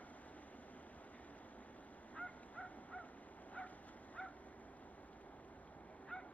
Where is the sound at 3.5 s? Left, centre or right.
Left.